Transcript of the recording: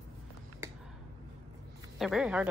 They're very hard to